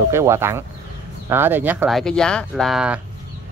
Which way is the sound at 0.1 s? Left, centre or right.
Centre.